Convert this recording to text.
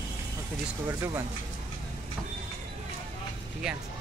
और फिर इसको कर दो बंद, ठीक है।